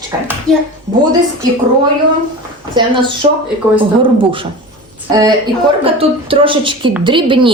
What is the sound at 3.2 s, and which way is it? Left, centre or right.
Speech, centre.